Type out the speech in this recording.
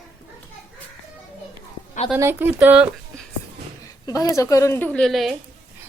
आता नाही का इथं भज्याचं करून ठेवलेलं आहे.